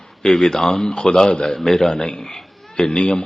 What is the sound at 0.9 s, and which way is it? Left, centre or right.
Speech, left.